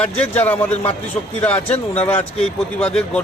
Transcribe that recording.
রাজ্যের যারা আমাদের মাতৃশক্তিরা আছেন, ওনারা আজকে এই প্রতিবাদের।